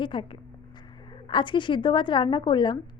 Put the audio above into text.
থাকে। আজকে সিদ্ধ ভাত রান্না করলাম।